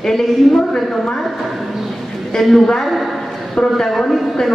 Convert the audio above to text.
Elegimos retomar el lugar protagónico que